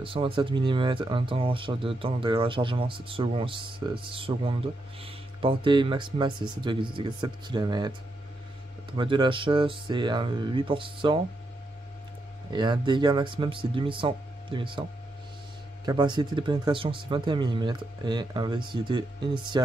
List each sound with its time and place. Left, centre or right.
0.0 s speech: centre
8.9 s speech: centre
12.5 s speech: centre